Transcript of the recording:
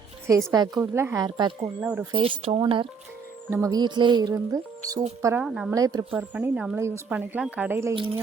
Face பேக்கும் இல்லை, hair பேக்கும் இல்லை, ஒரு ஃபேஸ் டோனர் நம்ம வீட்டிலே இருந்து சூப்பராக நம்மளே ப்ரிப்பேர் பண்ணி நம்மளே யூஸ் பண்ணிக்கலாம். கடையில் இனிமேல்.